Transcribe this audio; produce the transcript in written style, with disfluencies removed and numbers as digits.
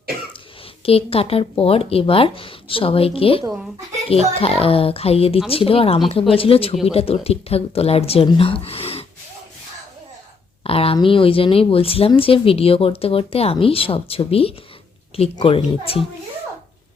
Cake কাটার পর এবার সবাইকে কেক খাইয়ে দিচ্ছিল আর আমাকে বলছিল ছবিটা তোর ঠিকঠাক তোলার জন্য। আর আমি ওই জন্যই বলছিলাম যে ভিডিও করতে করতে আমি সব ছবি ক্লিক করে নিচ্ছি।